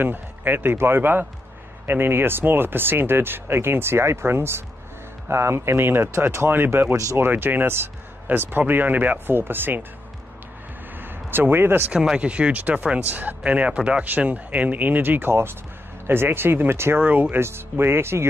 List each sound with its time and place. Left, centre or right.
0.0 s speech: right
6.1 s speech: right
9.3 s speech: right
11.0 s a sound: right
11.9 s speech: centre
13.1 s speech: right
13.4 s speech: right
17.0 s speech: right
17.4 s speech: right